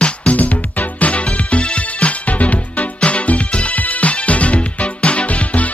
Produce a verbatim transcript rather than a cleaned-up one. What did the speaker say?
(no speech)